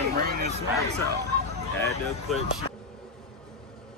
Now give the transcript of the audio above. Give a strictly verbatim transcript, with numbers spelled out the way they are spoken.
Bring the smacks out. Had to equip.